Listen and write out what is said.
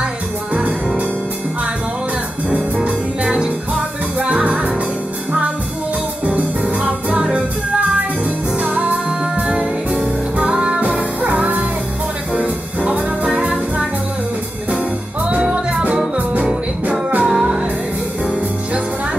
Wide. I'm on a magic carpet ride. I'm full of butterflies inside. I wanna cry, I wanna groove, I wanna laugh like a loon. Oh, devil moon in your eyes. Just when I